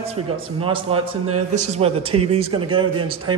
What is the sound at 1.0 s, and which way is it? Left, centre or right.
Speech, right.